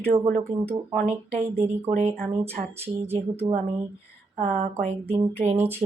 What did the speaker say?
ভিডিওগুলো কিন্তু অনেকটাই দেরি করে আমি ছাড়ছি, যেহেতু আমি কয়েকদিন ট্রেনে ছিলাম।